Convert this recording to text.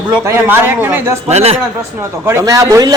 Block અહીંયા મારે એક નહીં, 10 15 જણાનો પ્રશ્ન હતો. ઘડીક તમે આ બોલ્યા.